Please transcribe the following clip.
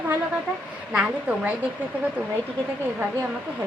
ভালো কথা, নাহলে তোমরাই দেখতে থাকো, তোমরাই টিকে থাকো, এভাবেই আমাকে হেল্প।